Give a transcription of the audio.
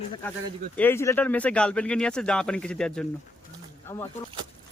এই ছেলেটার মেসে গার্লফ্রেন্ডকে নিয়ে আসছে জামা প্যান্ট কেচে দেওয়ার জন্য।